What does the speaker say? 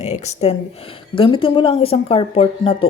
I-extend. Gamitin mo lang ang isang carport na to.